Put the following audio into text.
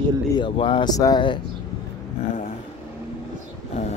លីអាវ៉ាសែ។